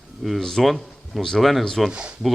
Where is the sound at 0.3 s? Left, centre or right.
Centre.